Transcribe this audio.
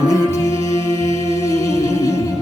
하늘이.